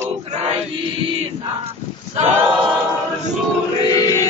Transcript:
Україна зажурилася.